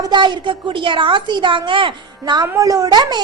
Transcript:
இருக்கக்கூடிய ராசி தாங்க நம்மளோட.